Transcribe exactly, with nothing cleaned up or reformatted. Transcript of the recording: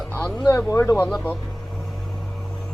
അന്ന് പോയിട്ട് വന്നപ്പം.